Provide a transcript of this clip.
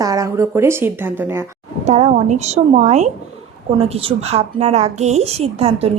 তাড়াহুড়ো করে সিদ্ধান্ত নেওয়া। তারা অনেক সময় কোনো কিছু ভাবনার আগেই সিদ্ধান্ত।